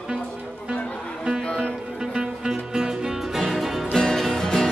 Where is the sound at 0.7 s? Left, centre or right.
Left.